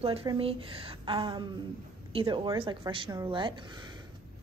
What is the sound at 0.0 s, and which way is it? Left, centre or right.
A woman's voice, centre.